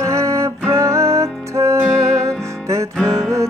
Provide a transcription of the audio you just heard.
อบรักเธอแต่เธอ